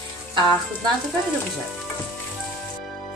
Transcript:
A chutná to tak dobře.